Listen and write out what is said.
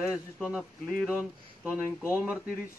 Των αυκλήρων, των εγκόμαρτυρης.